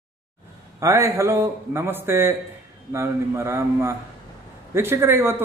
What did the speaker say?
Hi, hello, ನಮಸ್ತೆ. ನಾನು ನಿಮ್ಮ ರಾಮ. ವೀಕ್ಷಕರೇ, ಇವತ್ತು